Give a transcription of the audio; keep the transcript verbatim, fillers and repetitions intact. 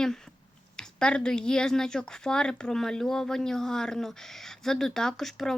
Спереду є значок, фари промальовані гарно. Ззаду також.